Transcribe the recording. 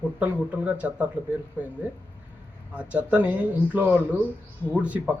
గుట్టలు గుట్టలుగా చెత్త అట్లా పేరుకుపోయింది. ఆ చెత్తని ఇంట్లో వాళ్ళు ఊడ్చి పక్క.